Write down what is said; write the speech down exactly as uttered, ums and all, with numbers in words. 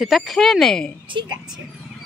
সেটা খেয়ে নে। ঠিক আছে।